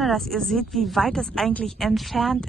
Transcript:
Dass ihr seht, wie weit es eigentlich entfernt